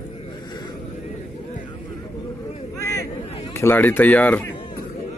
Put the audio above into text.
खिलाड़ी तैयार।